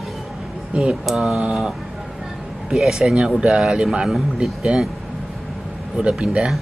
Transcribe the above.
Ini PSI-nya udah 56, dia udah pindah.